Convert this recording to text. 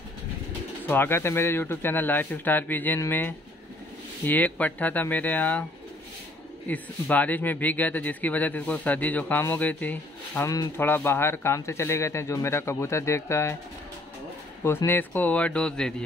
स्वागत है मेरे YouTube channel life style pigeon में। ये एक पट्ठा था मेरे यहाँ, इस बारिश में भीग गया था, जिसकी वजह से इसको सर्दी जुकाम हो गई थी। हम थोड़ा बाहर काम से चले गए थे, जो मेरा कबूतर देखता है उसने इसको ओवरडोज दे दिया।